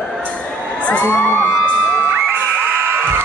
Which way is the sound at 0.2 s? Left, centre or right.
Left.